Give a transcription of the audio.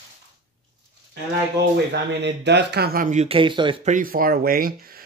And like always, I mean, it does come from UK, so it's pretty far away.